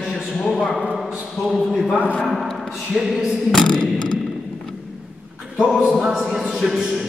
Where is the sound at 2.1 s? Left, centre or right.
Centre.